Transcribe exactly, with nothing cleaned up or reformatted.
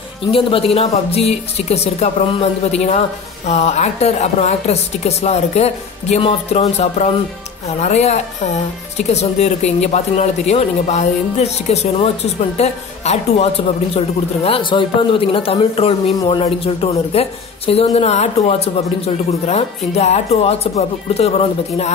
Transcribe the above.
இங்கே வந்து பார்த்தீங்கன்னா பப்ஜி ஸ்டிக்கர்ஸ் இருக்குது. அப்புறம் வந்து பார்த்தீங்கன்னா ஆக்டர் அப்புறம் ஆக்ட்ரஸ் ஸ்டிக்கர்ஸ்லாம் இருக்குது. கேம் ஆஃப் த்ரோன்ஸ் அப்புறம் நிறைய ஸ்டிக்கர்ஸ் வந்து இருக்குது. இங்கே பார்த்தீங்கனாலே தெரியும். நீங்கள் எந்த ஸ்டிக்கர்ஸ் வேணுமோ சூஸ் பண்ணிட்டு ஆட் டு வாட்ஸ்அப் அப்படின்னு சொல்லிட்டு கொடுத்துருங்க. ஸோ இப்போ வந்து பார்த்தீங்கன்னா தமிழ் troll meme one அப்படின்னு சொல்லிட்டு ஒன்று இருக்குது. ஸோ இது வந்து நான் ஆட் டு வாட்ஸ்அப் அப்படின்னு சொல்லிட்டு கொடுக்குறேன். இந்த ஆட் டு வாட்ஸ்அப் கொடுத்ததுக்கப்புறம் வந்து பார்த்தீங்கன்னா.